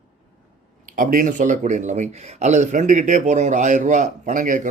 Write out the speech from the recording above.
அப்படின்னு சொல்லக்கூடிய நிலைமை. அல்லது ஃப்ரெண்டுக்கிட்டே போகிறோம், ஒரு 1000 ரூபா பணம் கேட்குறோம்.